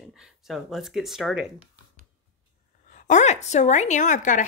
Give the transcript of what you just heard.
So let's get started. All right, so right now I've got a